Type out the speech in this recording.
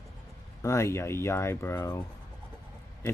Ay, ay, ay, bro.